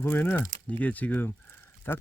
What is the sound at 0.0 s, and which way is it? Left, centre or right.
Speech, left.